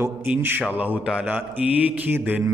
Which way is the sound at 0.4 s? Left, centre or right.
Right.